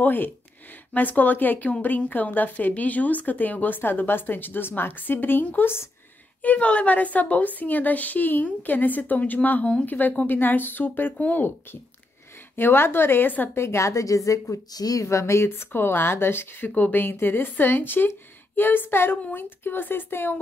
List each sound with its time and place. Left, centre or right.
0.0 s a woman's voice: left
6.4 s a woman's voice: left
12.5 s a woman's voice: left
13.6 s a woman's voice: left
15.0 s a woman's voice: left